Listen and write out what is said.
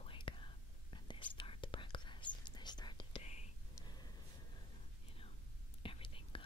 Wake up and they start the breakfast and they start the day. You know, everything.